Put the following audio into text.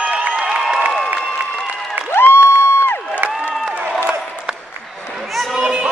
So.